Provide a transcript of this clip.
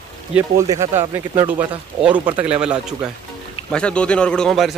ये पोल देखा था आपने कितना डूबा था, और ऊपर तक लेवल आ चुका है। भाई साहब 2 दिन और गुड़गांव बारिश।